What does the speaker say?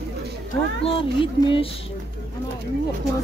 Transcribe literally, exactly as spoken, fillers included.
Tovuqlar yetmish. Ana yo'q.